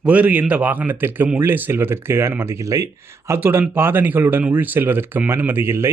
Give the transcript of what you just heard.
வேறு எந்த வாகனத்திற்கும் உள்ளே செல்வதற்கு அனுமதி இல்லை. அத்துடன் பாதணிகளுடன் உள் செல்வதற்கும் அனுமதி இல்லை.